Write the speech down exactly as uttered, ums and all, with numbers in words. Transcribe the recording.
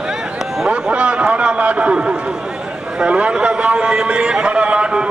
मोटा अखाड़ा लाडपुर, पहलवान का गांव नीमली अखाड़ा लाडपुर।